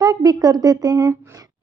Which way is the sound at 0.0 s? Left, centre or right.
Right.